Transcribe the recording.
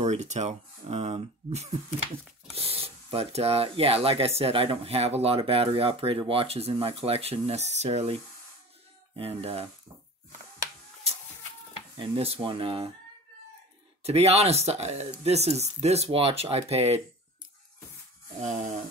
To tell. But yeah, like I said, I don't have a lot of battery operated watches in my collection necessarily. And this one, to be honest, this watch I paid.